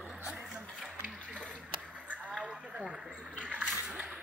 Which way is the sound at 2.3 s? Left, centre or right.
Centre.